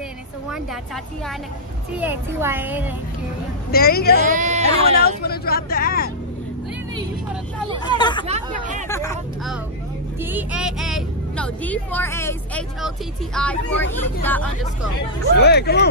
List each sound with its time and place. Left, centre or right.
2.0 s speech: centre
3.7 s speech: left
4.4 s speech: centre
5.0 s speech: left
8.0 s speech: centre
8.3 s speech: right
8.8 s speech: centre
15.4 s speech: left